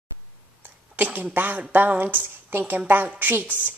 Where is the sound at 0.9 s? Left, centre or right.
Right.